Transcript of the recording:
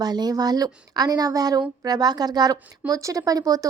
భలే వాళ్ళు అని నవ్వారు ప్రభాకర్ గారు ముచ్చట పడిపోతూ.